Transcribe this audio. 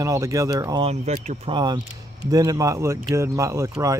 All together on Vector Prime, then it might look good, might look right.